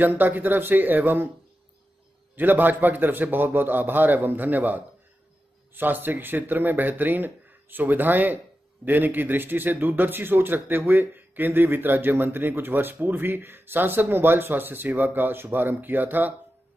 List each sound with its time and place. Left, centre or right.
0.2 s a man's voice: right
2.3 s a man's voice: right